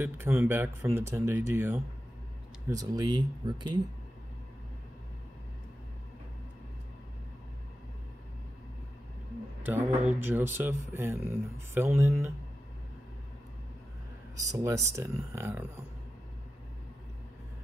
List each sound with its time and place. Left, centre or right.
0.0 s speech: centre
10.0 s speech: centre
14.3 s speech: centre